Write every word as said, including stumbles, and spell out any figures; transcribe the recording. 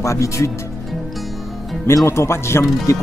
Abitid. Men lontan pa t janm te.